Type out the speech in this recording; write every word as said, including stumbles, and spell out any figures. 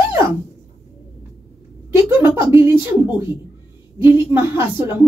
Lang. Kay kung mapabilin siyang buhi, dili mahasol ang.